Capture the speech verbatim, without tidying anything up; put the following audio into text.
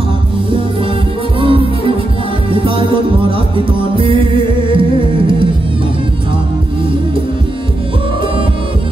ที่ใต้ต้นมอรักที่ตอนนี้ บางชัน